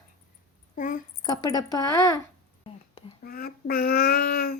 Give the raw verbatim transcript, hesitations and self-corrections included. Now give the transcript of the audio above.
ಕಪ್ಪಡಪ್ಪ.